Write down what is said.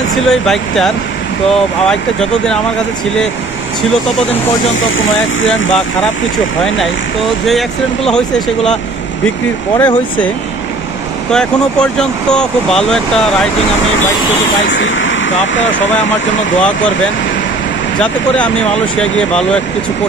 ছিল এই বাইকটার। তো বাইকটা যতদিন আমার কাছে ছিল ততদিন পর্যন্ত কোনো অ্যাক্সিডেন্ট বা খারাপ কিছু হয় নাই। তো যে অ্যাক্সিডেন্টগুলো হয়েছে সেগুলো বিক্রির পরে হয়েছে। তো এখনও পর্যন্ত খুব ভালো একটা রাইডিং আমি বাইক থেকে পাইছি। তো আপনারা সবাই আমার জন্য দোয়া করবেন যাতে করে আমি মালয়েশিয়া গিয়ে ভালো এক কিছু।